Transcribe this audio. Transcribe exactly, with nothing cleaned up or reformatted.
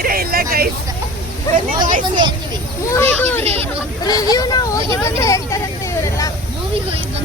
ಇಲ್ಲ ಗೈಸ್. ರಿವ್ಯೂನ ಹೋಗಿ ಬಂದು ಹೇಳ್ತಾರಂತೆ ಇವರೆಲ್ಲ. ಮೂವಿಗೆ ಹೋಗಿ.